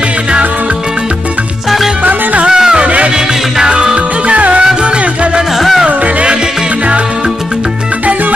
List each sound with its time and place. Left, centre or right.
2.4 s music: centre
2.8 s music: right
3.5 s music: centre
4.3 s music: right